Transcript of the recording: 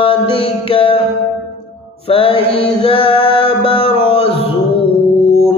Fa idza barazu.